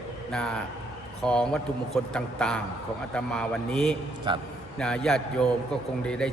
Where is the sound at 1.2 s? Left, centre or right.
Centre.